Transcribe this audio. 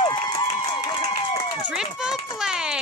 Triple play.